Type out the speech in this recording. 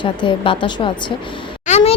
সাথে বাতাসও আছে। আমি।